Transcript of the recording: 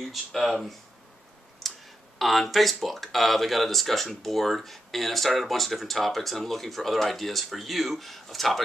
On Facebook. They got a discussion board, and I've started a bunch of different topics, and I'm looking for other ideas for you of topics.